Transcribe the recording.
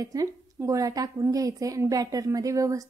गोळा टाकून घ्यायचा आहे आणि बॅटरमध्ये व्यवस्थित.